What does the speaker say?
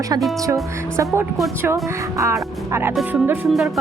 দিচ্ছ, সাপোর্ট করছো, আর এত সুন্দর সুন্দর।